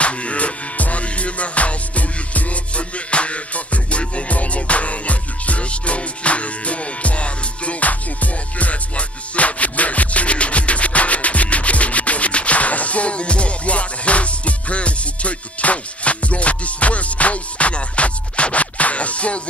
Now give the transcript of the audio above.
Everybody in the house, throw your dubs in the air and wave them all around like you just don't care. It's worldwide and dope, so punk act like it's 7 Mac 10 in the pound. I serve 'em up like a host of pounds, so take a toast. Dog, this West Coast, and I serve.